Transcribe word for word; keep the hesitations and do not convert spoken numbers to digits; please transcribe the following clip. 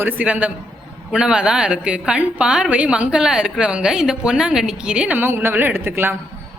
ஒரு சிறந்த உணவாக தான் இருக்குது. கண் பார்வை மங்கலாக இருக்கிறவங்க இந்த பொன்னாங்கண்ணி கீரையை நம்ம உணவில் எடுத்துக்கலாம்.